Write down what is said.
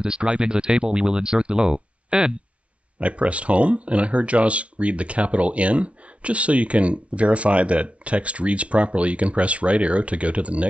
Describing the table we will insert below. N. I pressed home, and I heard JAWS read the capital N. Just so you can verify that text reads properly, you can press right arrow to go to the next.